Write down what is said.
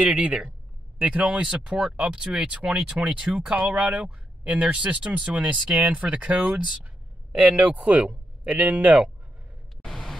It either. They could only support up to a 2022 Colorado in their system, so when they scanned for the codes, they had no clue. They didn't know.